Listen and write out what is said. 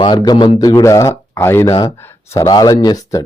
మార్గమంతా కూడా ఆయన సరళం చేస్తాడు.